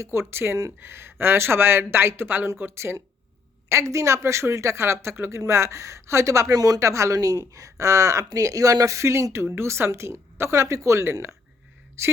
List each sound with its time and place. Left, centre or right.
0.0 s speech: right